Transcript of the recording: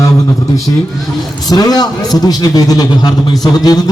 ഉണ്ടാവുന്ന പ്രതീക്ഷയിൽ ശ്രേയ സുധീഷിനെ വേദിയിലേക്ക് ഹാർദമായി സ്വാഗതം ചെയ്യുന്നു.